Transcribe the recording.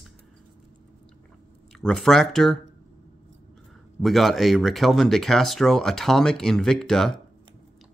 Refractor. We got a Riquelvin de Castro Atomic Invicta.